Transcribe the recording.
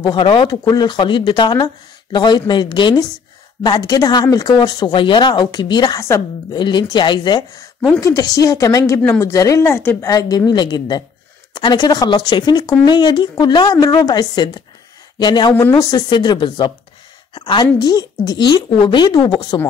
البهارات وكل الخليط بتاعنا لغاية ما يتجانس. بعد كده هعمل كور صغيرة أو كبيرة حسب اللي انت عايزاه، ممكن تحشيها كمان جبنة موتزاريلا هتبقى جميلة جدا. أنا كده خلصت، شايفين الكمية دي كلها من ربع الصدر يعني أو من نص الصدر بالظبط. عندي دقيق وبيض وبقسماط.